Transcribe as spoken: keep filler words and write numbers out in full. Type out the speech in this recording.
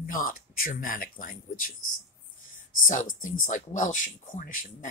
Not Germanic languages. So things like Welsh and Cornish and